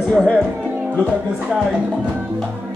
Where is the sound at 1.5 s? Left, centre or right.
Centre.